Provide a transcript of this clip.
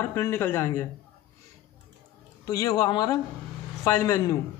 Print निकल जाएंगे। तो ये हुआ हमारा फाइल मेन्यू।